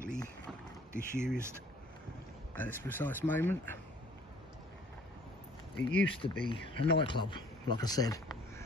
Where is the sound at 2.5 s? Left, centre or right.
Centre.